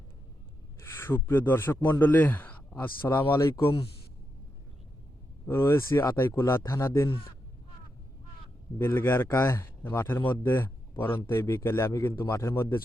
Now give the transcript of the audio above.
সুপ্রিয় দর্শক মণ্ডলী, আসসালামু আলাইকুম। রয়েছি আতাইকুলা থানাধীন বেলগারকায় মাঠের মধ্যে। পরন্ত এই বিকেলে আমি কিন্তু মাঠের মধ্যে।